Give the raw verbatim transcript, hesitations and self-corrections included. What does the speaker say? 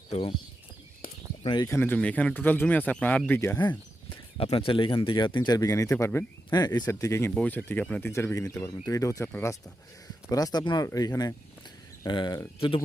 তো আপনার এখানে জমি, এখানে টোটাল জমি আছে আপনার আট বিঘা। হ্যাঁ, আপনার চাইলে এখান থেকে তিন চার বিঘা নিতে পারবেন। হ্যাঁ, এই সাইড থেকে কিংবা ওই সাইড থেকে আপনার তিন চার বিঘা নিতে পারবেন। তো এটা হচ্ছে আপনার রাস্তা। তো রাস্তা আপনার এইখানে চোদ্দো।